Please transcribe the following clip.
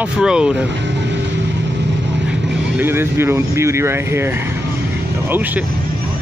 Off-road. Look at this beautiful beauty right here. Oh shit.